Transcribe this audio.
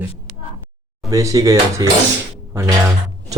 બેસી ગયા છીએ અને.